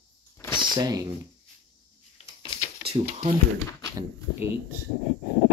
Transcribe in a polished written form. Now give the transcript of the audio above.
Saying 208.